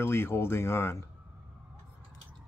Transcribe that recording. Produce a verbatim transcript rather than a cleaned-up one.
Really holding on.